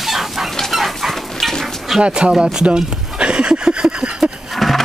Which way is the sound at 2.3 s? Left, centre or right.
Centre.